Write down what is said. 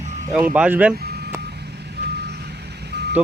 এবং বাসবেন। তো।